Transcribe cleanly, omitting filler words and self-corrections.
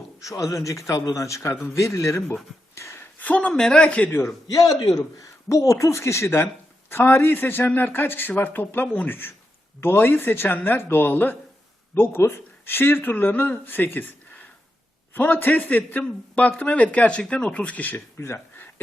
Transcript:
Şu az önceki tablodan çıkardığım verilerim bu. Sonra merak ediyorum. Ya diyorum bu 30 kişiden tarihi seçenler kaç kişi var? Toplam 13. Doğayı seçenler doğalı 9. Şehir turlarını 8. Sonra test ettim. Baktım evet gerçekten 30 kişi. Güzel.